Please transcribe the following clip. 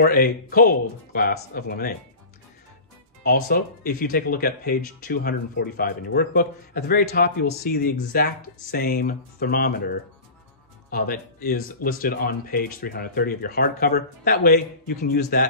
A cold glass of lemonade. Also, if you take a look at page 245 in your workbook, at the very top you will see the exact same thermometer that is listed on page 330 of your hardcover. That way you can use that.